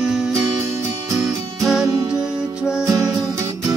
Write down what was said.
And do you try?